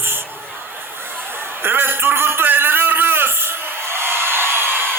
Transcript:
Evet, Turgut'ta eğleniyor muyuz?